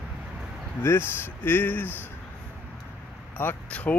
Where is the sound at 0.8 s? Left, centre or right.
Left.